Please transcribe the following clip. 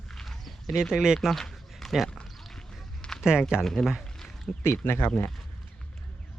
อันนี้เล็กๆเนาะเนี่ย แทงจันทร์ใช่ไหมมันติดนะครับเนี่ย